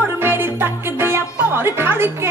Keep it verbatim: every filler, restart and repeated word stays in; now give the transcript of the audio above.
میری تکدے آ بھور کھڑ کے۔